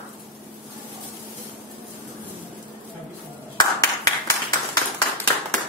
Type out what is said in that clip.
Thank you so much.